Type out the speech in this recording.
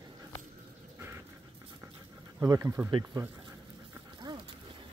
We're looking for Bigfoot. Oh.